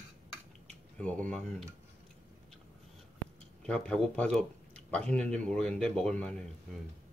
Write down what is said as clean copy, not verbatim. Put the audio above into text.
먹을만 합니다. 제가 배고파서 맛있는지 모르겠는데 먹을만해요.